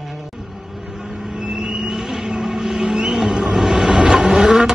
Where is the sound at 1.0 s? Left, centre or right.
Right.